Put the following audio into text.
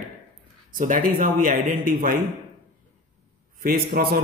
So that is how we identify phase crossover.